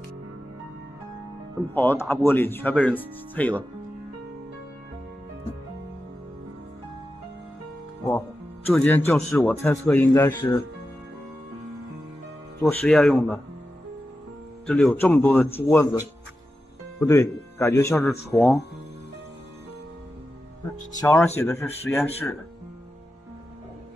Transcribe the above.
这么好的大玻璃全被人碎了。哇，这间教室我猜测应该是做实验用的。这里有这么多的桌子，不对，感觉像是床。这墙上写的是实验室。